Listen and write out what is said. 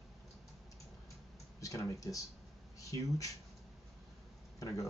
Just gonna make this huge. I'm gonna go.